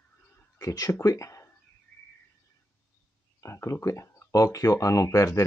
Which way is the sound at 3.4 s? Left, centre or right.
Left.